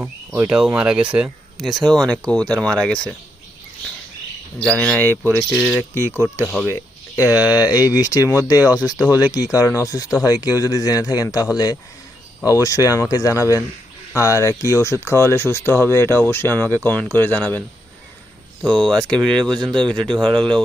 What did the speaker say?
ওইটাও মারা গেছে। এছাড়াও অনেক কবুতর মারা গেছে। জানি না এই পরিস্থিতিতে কি করতে হবে। এই বৃষ্টির মধ্যে অসুস্থ হলে কি কারণে অসুস্থ হয় কেউ যদি জেনে থাকেন তাহলে অবশ্যই আমাকে জানাবেন। আর কি ওষুধ খাওয়ালে সুস্থ হবে এটা অবশ্যই আমাকে কমেন্ট করে জানাবেন। তো আজকে ভিডিও পর্যন্ত। ভিডিওটি ভালো লাগলে।